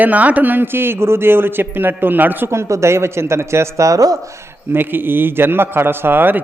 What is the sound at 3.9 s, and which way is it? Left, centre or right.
Speech, right.